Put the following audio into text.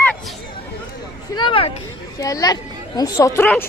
Şuna bak. Yerler. Oğlum satranç.